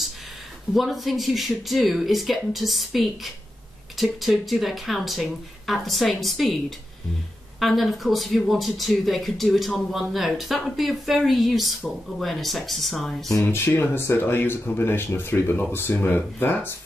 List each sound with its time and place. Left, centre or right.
0.7 s speech: centre
7.6 s speech: centre
13.3 s speech: left